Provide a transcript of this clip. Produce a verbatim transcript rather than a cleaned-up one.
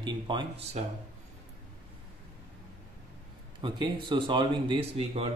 nineteen point seven. Okay, so solving this we got